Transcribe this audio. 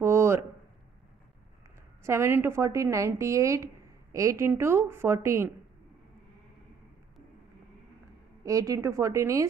4. 7 into 14 98. 8 into 14. 8 into 14 is